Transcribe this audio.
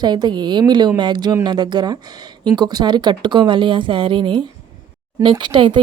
అయితే ఏమీ లేవు మ్యాక్సిమం నా దగ్గర. ఇంకొకసారి కట్టుకోవాలి ఆ శారీని. నెక్స్ట్ అయితే.